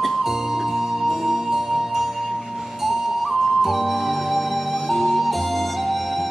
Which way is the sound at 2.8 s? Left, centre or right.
Centre.